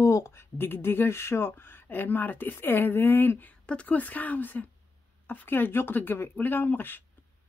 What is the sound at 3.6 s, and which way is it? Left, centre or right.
Speech, left.